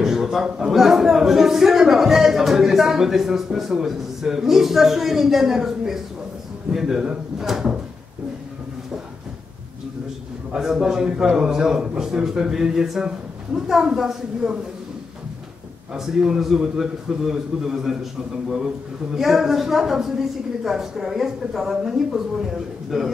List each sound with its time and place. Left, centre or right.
0.0 s a man's voice: centre
10.5 s a man's voice: centre
15.9 s a man's voice: centre
19.1 s a man's voice: centre